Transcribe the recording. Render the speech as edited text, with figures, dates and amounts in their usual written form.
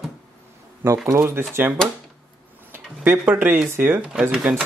Now close this chamber. Paper tray is here, as you can